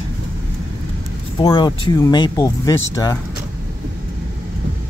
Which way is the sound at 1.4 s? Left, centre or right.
Left.